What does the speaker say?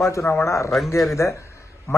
ಚುನಾವಣಾ ರಂಗೇರಿದೆ.